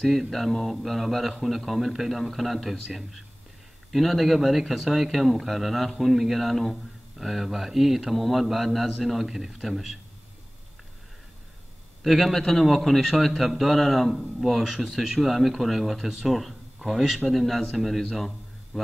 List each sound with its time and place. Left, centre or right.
0.0 s speech: centre
12.0 s speech: centre